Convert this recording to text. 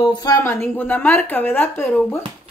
Fama a ninguna marca, ¿verdad? Pero bueno.